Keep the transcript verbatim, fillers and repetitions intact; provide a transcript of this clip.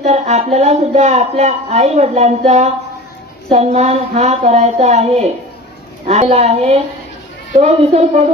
तर आपल्याला सुद्धा आपल्या आई वडिलांचा सन्मान हा करायचा आहे. आला आहे तो विसर पडू.